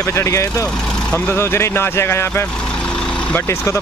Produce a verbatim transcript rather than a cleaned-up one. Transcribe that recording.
पे चढ़ गए तो हम तो सोच रहे नाचेगा यहाँ पे, बट इसको तो।